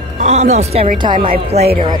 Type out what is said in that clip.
Almost every time I've played her.